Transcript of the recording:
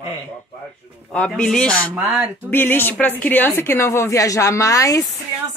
É. Ó, beliche, beliche para as crianças que não vão viajar mais. Criança.